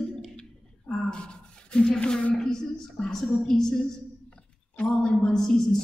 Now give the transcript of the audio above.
Contemporary pieces, classical pieces, all in one season.